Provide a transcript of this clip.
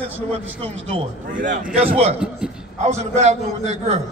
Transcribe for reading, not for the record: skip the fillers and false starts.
Attention to what the students doing. Bring it out. Guess what? I was in the bathroom with that girl.